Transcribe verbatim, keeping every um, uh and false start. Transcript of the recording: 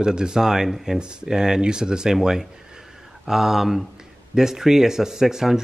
The design and, and use it the same way. Um, this tree is a six hundred.